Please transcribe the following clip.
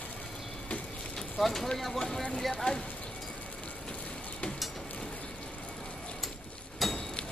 តន់ឃើញវត្តមានទៀតអី។